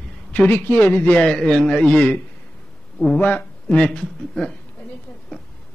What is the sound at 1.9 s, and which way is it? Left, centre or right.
Speech, left.